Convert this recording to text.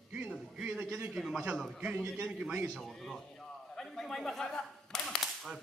རྒྱུ་ཡིན་ན་རྒྱུ་ཡིན་ན་སྐལ་མཉམ་རྒྱུ་ཡིན་པས་མ་ཁྱབ་ལབ། རྒྱུ་ཡིན་གྱི་སྐལ་མཉམ་རྒྱུ་མ་ཡིན་གྱི་བྱ་བ་རོ། སྐལ་མཉམ་རྒྱུ་མ་ཡིན་པར་ཐལ།